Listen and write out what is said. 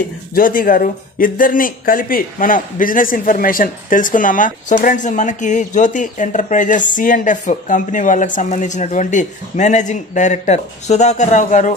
జ్యోతి గారు ఇద్దరిని కలిపి మనం బిజినెస్ ఇన్ఫర్మేషన్ తెలుసుకుందామా? సో ఫ్రెండ్స్, మనకి జ్యోతి enterprises C&F company వాళ్ళకి సంబంధించినటువంటి మేనేజింగ్ డైరెక్టర్ సుధాకర్ రావు గారు.